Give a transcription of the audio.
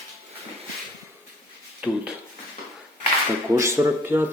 Тут також 45.